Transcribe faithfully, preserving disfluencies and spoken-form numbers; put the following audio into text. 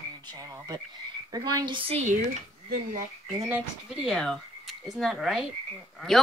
Channel, but we're going to see you the next in the next video. Isn't that right? Yup.